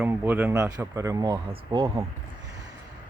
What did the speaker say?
Буде наша перемога з Богом.